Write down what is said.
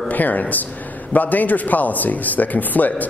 Parents about dangerous policies that conflict.